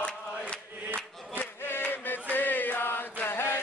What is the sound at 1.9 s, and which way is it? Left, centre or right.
Chant, left.